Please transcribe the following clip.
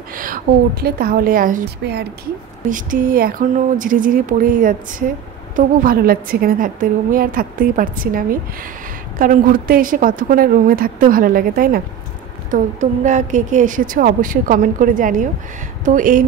ও উঠলে তাহলে আসবে আর কি। বৃষ্টি এখনও ঝিরিঝিরি পড়েই যাচ্ছে, তবু ভালো লাগছে এখানে থাকতে। রুমে আর থাকতেই পারছি না আমি, কারণ ঘুরতে এসে কতক্ষণ আর রুমে থাকতে ভালো লাগে, তাই না? তো তোমরা কে কে এসেছো অবশ্যই কমেন্ট করে জানিও। তো এই।